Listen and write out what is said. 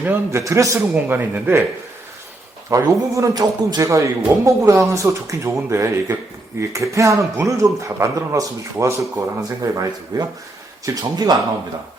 이제 드레스룸 공간이 있는데, 이 부분은 조금 제가 이 원목으로 하면서 좋긴 좋은데 이게 개폐하는 문을 좀 다 만들어 놨으면 좋았을 거라는 생각이 많이 들고요. 지금 전기가 안 나옵니다.